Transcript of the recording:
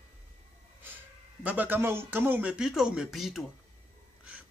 Baba, kama umepitwa, umepitwa.